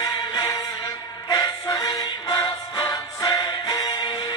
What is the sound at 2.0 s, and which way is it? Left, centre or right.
Music, left.